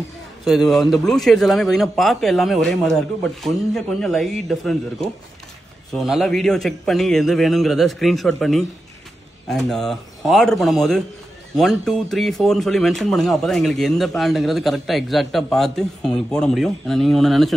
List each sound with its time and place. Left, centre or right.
0.5 s speech: centre